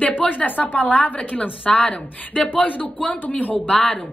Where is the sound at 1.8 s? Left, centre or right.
Left.